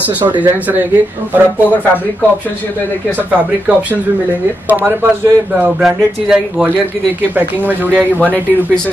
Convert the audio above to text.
से 100 डिजाइन रहेगी। और आपको अगर फैब्रिक का ऑप्शन चाहिए तो देखिए सब फैब्रिक के ऑप्शन भी मिलेंगे। तो हमारे पास जो है ब्रांडेड चीज आएगी ग्वालियर की, देखिए पैकिंग में जोड़ी आएगी 180 रुपीज से।